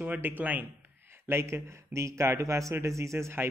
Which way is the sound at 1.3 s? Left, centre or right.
Right.